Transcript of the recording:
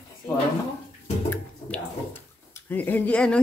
Hindi ano.